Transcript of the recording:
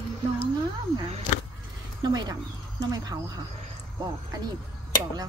หน่องามงามค่ะ หน่อไม้ดำ หน่อไม้เผาค่ะ ปอก อันนี้ปอกแล้ว